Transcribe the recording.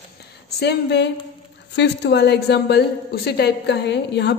Same way fifth वाला example उसी type का है। यहाँ।